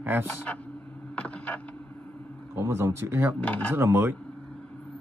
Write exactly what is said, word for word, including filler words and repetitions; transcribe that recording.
Help. Có một dòng chữ help rất là mới.